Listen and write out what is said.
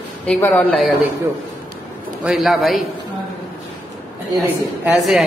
एक बार और लाएगा, देखियो। वही ला भाई, ये देखिए ऐसे।